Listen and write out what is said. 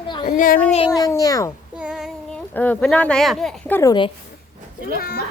เนี่ยไม่เงี้ยเงี้ยเงี้ย เออไปนอนไหนอ่ะก็รู้เนี่ย